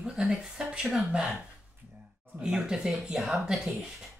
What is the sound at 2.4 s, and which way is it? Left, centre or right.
Speech, centre.